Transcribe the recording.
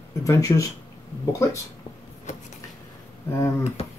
Adventures booklet.